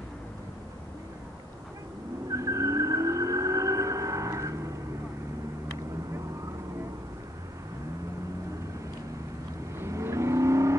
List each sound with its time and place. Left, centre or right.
2.3 s vehicle: right
9.8 s vehicle: right